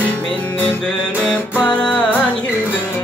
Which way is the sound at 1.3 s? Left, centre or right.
Centre.